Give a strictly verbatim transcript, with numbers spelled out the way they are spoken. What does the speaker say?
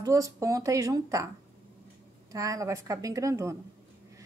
Duas pontas e juntar, tá? Ela vai ficar bem grandona.